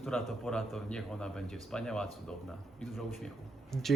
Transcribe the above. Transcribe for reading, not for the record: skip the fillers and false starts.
Która to pora, to niech ona będzie wspaniała, cudowna i dużo uśmiechu.